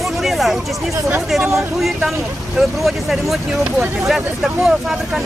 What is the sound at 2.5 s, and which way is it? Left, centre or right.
Speech, centre.